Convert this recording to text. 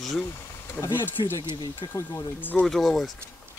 Жил. А вы откуда вы? Какой город? Город Иловайск.